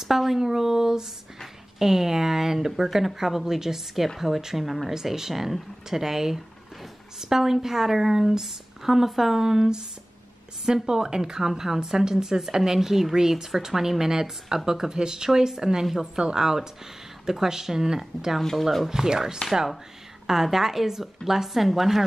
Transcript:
Spelling rules, and we're gonna probably just skip poetry memorization today. Spelling patterns, homophones, simple and compound sentences, and then he reads for 20 minutes a book of his choice, and then he'll fill out the question down below here. So that is lesson